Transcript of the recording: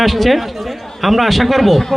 আসছে। আমরা আশা করব।